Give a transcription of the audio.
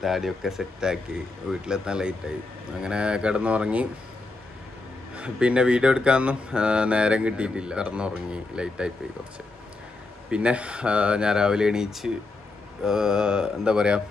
താടിയൊക്കെ സെറ്റാക്കി വീട്ടിലെത്താൻ ലേറ്റായി. അങ്ങനെ കിടന്നുറങ്ങി. പിന്നെ വീഡിയോ എടുക്കാനൊന്നും നേരം കിട്ടിയിട്ടില്ല. കിടന്നുറങ്ങി ലേറ്റായിപ്പോയി കുറച്ച്. പിന്നെ ഞാൻ രാവിലെ എണീച്ച് എന്താ പറയുക,